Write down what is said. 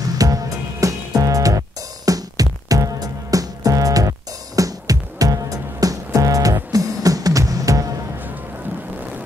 (no speech)